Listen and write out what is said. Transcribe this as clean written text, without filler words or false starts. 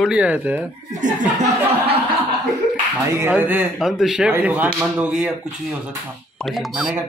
थोड़ी आए थे। भाई कह रहे थे हम तो शेफ, भाई दुकान बंद हो गई, अब कुछ नहीं हो सकता। अच्छा। मैंने कहा।